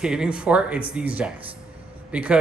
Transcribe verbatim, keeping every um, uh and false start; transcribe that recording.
Saving for, it's these decks. Because